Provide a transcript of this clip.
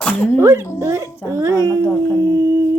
চান করানোর দরকার নেই।